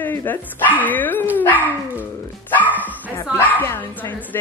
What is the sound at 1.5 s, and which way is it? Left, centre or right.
Speech, right.